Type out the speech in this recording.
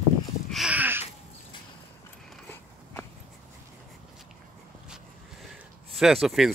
Se så fin.